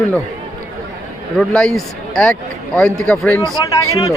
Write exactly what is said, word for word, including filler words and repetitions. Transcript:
শূন্য। Road lines এক, Ayantika friends শূন্য।